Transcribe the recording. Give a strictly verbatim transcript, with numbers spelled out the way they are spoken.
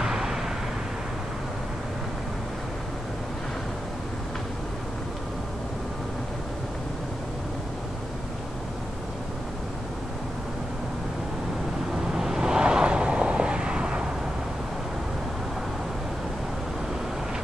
(no speech)